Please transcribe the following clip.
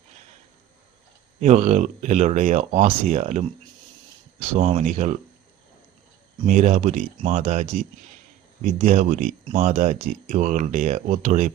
இவர்கள் எல்லோருடைய ஆசியாலும் சுவாமினிகள் மீராபுரி மாதாஜி, வித்யாபுரி மாதாஜி இவர்களுடைய ஒத்துழைப்பு.